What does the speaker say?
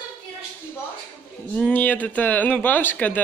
Пирожки бабушка? Нет, это, ну, бабушка, да.